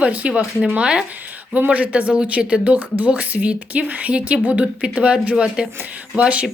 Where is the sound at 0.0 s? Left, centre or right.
Right.